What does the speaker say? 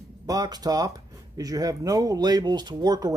Boxtop is you have no labels to work around.